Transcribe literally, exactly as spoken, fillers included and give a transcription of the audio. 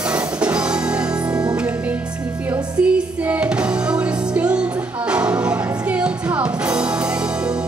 I met someone that makes me feel seasick. Oh, what a skill to have, what a skill to have. So